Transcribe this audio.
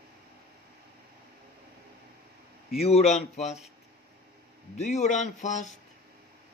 You run fast. Do you run fast?